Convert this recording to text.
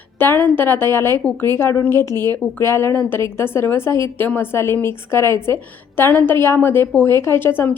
त्यानंतर आता याला एक उकळी काढून घेतली आहे. उकळी आल्यानंतर एकदा सर्व साहित्य मसाले मिक्स करायचे. त्यानंतर यामध्ये पोहे खायच्या चमचा.